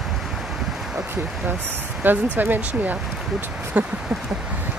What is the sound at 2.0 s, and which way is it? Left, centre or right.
Speech, right.